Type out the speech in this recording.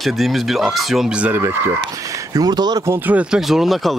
Beklediğimiz bir aksiyon bizleri bekliyor. Yumurtaları kontrol etmek zorunda kalacağız.